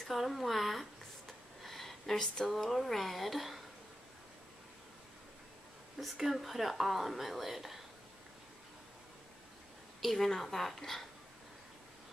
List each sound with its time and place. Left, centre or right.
0.0 s a sound: centre
2.1 s speech: centre
2.5 s speech: centre
5.9 s speech: centre
9.9 s a sound: centre
10.2 s speech: centre